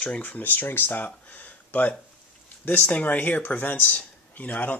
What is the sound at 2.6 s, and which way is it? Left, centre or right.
A man's voice, left.